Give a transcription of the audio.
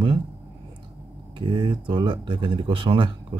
Okey, tolak dia akan jadi kosong lah.